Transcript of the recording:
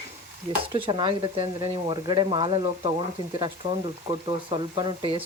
ಎಷ್ಟು ಚೆನ್ನಾಗಿರುತ್ತೆ ಅಂದರೆ ನೀವು ಹೊರಗಡೆ ಮಾಲಲ್ಲಿ ಹೋಗಿ ತೊಗೊಂಡು ತಿಂತೀರ ಅಷ್ಟೊಂದು ದುಡ್ಡು ಕೊಟ್ಟು, ಸ್ವಲ್ಪನೂ ಟೇಸ್ಟ್.